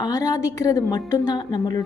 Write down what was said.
ஆராதிக்கிறது மட்டும்தான் நம்மளுடைய.